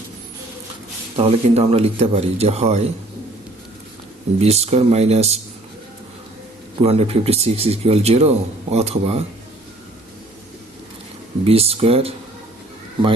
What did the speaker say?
তাহলে কিন্তু আমরা লিখতে পারি যে হয় b square minus 256 equal 0 অথবা বি স্কোয়ার।